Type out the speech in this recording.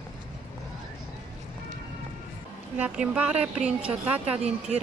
La plimbare prin cetatea din Tirana.